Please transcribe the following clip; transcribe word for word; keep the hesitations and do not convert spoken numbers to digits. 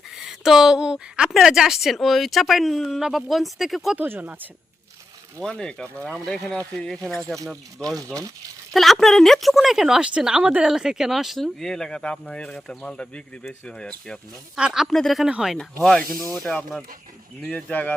তো ও, আপনারা যে আসছেন ওই চাঁপাই নবাবগঞ্জ থেকে কতজন আছেন? অনেক আপনার, আমরা এখানে আছি, এখানে আছে আপনার দশ জন। তাহলে আপনারা নেত্রকোনায় কেন আসছেন, আমাদের এলাকায় কেন আসলেন? এই এলাকাতে আপনার এলাকাতে মালটা বিক্রি বেশি হয় আর কি আপনার। আর আপনাদের এখানে হয় না? হয়, কিন্তু ওটা আপনার নিজের জায়গা।